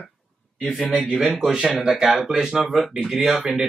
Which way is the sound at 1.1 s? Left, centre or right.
Centre.